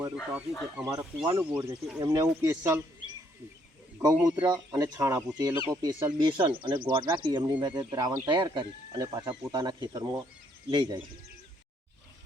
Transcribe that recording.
મારું ટોપિક છે, અમારા કૂવાનું બોર જે છે એમને હું સ્પેશિયલ ગૌમૂત્ર અને છાણ આપું છું. એ લોકો સ્પેશિયલ બેસન અને ગોળ રાખી એમની મેં દ્રાવણ તૈયાર કરી અને પાછા પોતાના ખેતરમાં લઈ જાય છે.